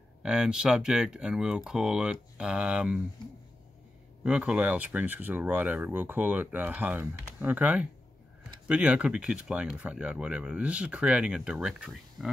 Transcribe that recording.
And subject, and we'll call it, we won't call it Alice Springs because it'll write over it. We'll call it home, okay? But, you know, it could be kids playing in the front yard, whatever. This is creating a directory.